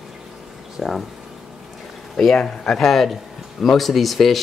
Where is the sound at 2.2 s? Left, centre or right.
Centre.